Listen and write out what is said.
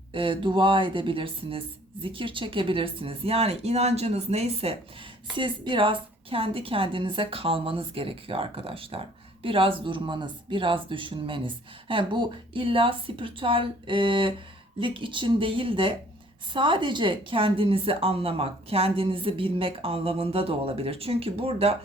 Dua edebilirsiniz, zikir çekebilirsiniz. Yani inancınız neyse siz biraz kendi kendinize kalmanız gerekiyor arkadaşlar. Biraz durmanız, biraz düşünmeniz. Bu illa spiritüellik için değil de sadece kendinizi anlamak, kendinizi bilmek anlamında da olabilir. Çünkü burada